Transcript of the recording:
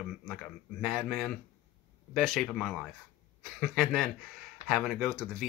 like a madman. Best shape of my life. And then having to go through the